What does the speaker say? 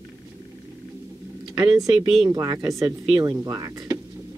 I didn't say being black, I said feeling black.